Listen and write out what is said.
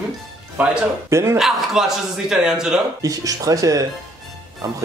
Weiter. Bin. Ach Quatsch, das ist nicht dein Ernst, oder? Ich spreche.